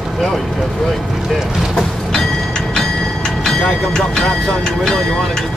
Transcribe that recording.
No, that's right, you can't. Guy comes up, raps on your window, you want to just